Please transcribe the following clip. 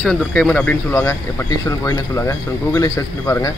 துர்க்கையம்மன் அப்படின்னு சொல்லுவாங்க, பட்டீஸ்வரன் கோயில்னு சொல்லுவாங்க. ஸோ கூகுளே சர்ச் பண்ணி பாருங்கள்.